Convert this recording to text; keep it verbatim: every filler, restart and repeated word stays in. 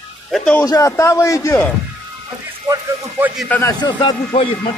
Это уже отава идет. Смотри, сколько выходит, она все зад выходит. Смотри.